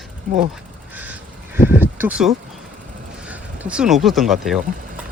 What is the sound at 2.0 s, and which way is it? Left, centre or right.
Speech, centre.